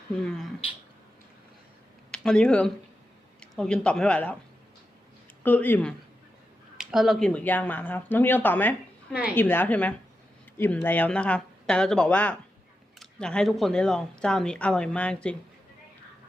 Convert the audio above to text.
อันนี้คือ เรากินต่อไม่ไหวแล้ว คืออิ่ม เพราะเรากินหมึกย่างมานะคะน้องพี่เอาต่อไหม ไม่ อิ่มแล้วใช่ไหม อิ่มแล้วนะคะ แต่เราจะบอกว่า อยากให้ทุกคนได้ลองเจ้านี้อร่อยมากจริง